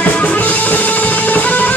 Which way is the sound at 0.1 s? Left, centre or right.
Left.